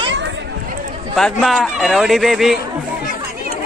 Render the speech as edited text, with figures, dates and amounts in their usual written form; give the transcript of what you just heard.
Padma rowdy baby.